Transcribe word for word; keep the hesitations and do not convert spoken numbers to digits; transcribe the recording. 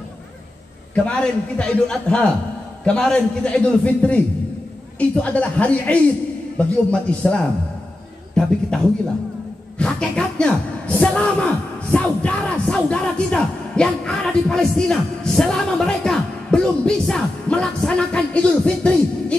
Kemarin kita Idul Adha, kemarin kita Idul Fitri, itu adalah hari Id bagi umat Islam. Tapi ketahuilah, hakikatnya selama saudara-saudara kita yang ada di Palestina, selama mereka belum bisa melaksanakan Idul Fitri.